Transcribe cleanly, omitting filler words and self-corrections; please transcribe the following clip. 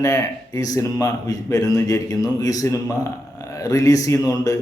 ഈ സിനിമ വരുമെന്ന് വിചാരിക്കുന്നു. ഈ സിനിമ റിലീസ് ചെയ്യുന്നതുകൊണ്ട്.